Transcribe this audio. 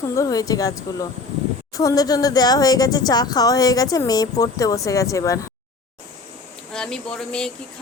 সুন্দর হয়েছে গাছগুলো। সন্ধে টন্ধে দেওয়া হয়ে গেছে, চা খাওয়া হয়ে গেছে, মেয়ে পড়তে বসে গেছে এবার। আর আমি বড় মেয়ে কি।